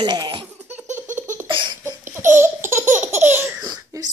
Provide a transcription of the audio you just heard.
You're